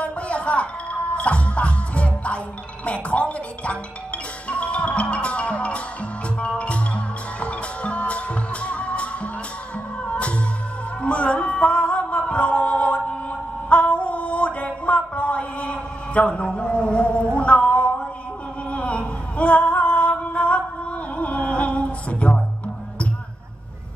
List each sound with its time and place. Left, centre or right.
0.0 s speech: left
4.5 s music: left
7.3 s music: left
13.7 s a sound: left
17.4 s singing: left
18.7 s a sound: left